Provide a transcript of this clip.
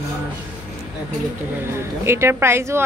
1000 টাকা। এটার প্রাইসও।